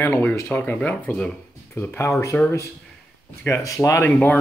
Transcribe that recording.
Panel we was talking about for the power service. It's got sliding barn.